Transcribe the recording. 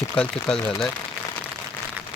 चिखल चिखल झालंय.